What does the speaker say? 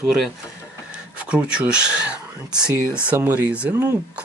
Вкручуєш ці саморізи. Ну,